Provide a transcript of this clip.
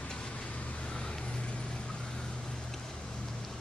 (no speech)